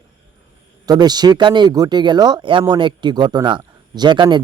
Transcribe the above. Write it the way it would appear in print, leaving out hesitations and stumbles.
তবে সেখানেই ঘটে গেল এমন একটি ঘটনা, যেখানে।